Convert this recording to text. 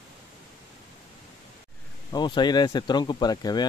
Vamos a ir a ese tronco para que vean.